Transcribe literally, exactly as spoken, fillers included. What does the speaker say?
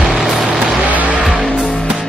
(no speech)